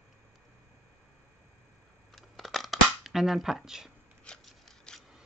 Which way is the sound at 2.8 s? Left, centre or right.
Centre.